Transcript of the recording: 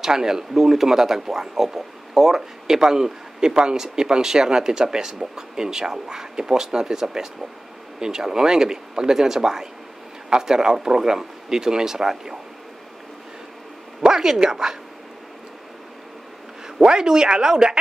Channel, doon ito matatagpuan. Opo. Or ipang share natin sa Facebook, inshallah. I-post natin sa Facebook, inshallah. Mamayang gabi, pagdating natin sa bahay, after our program dito ngayon sa radyo. Bakit nga ba? Why do we allow the